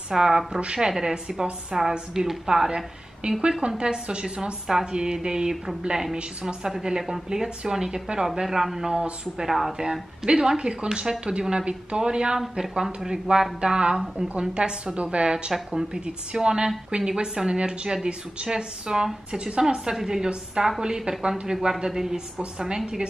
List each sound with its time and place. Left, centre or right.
0.1 s a woman's voice: centre
9.5 s a woman's voice: centre
9.8 s a woman's voice: right
12.4 s a woman's voice: centre